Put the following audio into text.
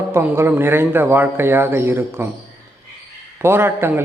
குழப்பங்களும் நிறைந்த வாழ்க்கையாக இருக்கும். போராட்டங்கள்.